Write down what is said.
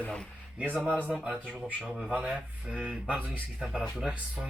Nam nie zamarzną, ale też będą przechowywane w bardzo niskich temperaturach.